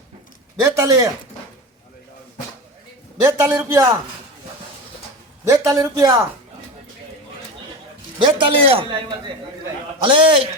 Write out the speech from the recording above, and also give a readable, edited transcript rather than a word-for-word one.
42, 42 રૂપિયા, 42 રૂપિયા, 42. હલે.